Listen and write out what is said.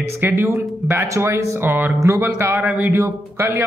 Schedule, batch wise और global का आ रहा वीडियो कल या।